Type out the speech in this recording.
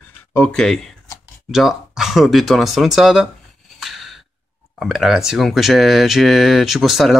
Ok, già ho detto una stronzata. Vabbè ragazzi, comunque ci può stare la